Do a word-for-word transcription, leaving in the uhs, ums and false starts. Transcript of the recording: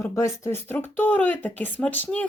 Горбистою структурою, такі смачні.